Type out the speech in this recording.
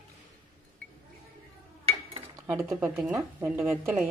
அடுத்து பார்த்திங்கன்னா 2 வெத்தலையை.